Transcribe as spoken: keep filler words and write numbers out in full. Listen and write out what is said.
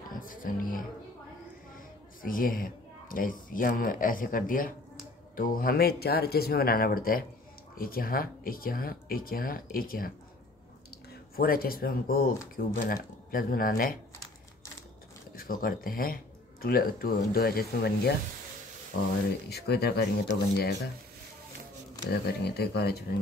ऐसा तो नहीं है, ये है गाइस, ये हम ऐसे कर दिया। तो हमें चार एच एस में बनाना पड़ता है, एक यहाँ, एक यहाँ, एक यहाँ, एक यहाँ। Four H S में हमको क्यूब बना प्लस बनाना है। इसको करते हैं टू टू दो एच एस में बन गया, और इसको इधर करेंगे तो बन जाएगा, इधर करेंगे तो एक और एच बन।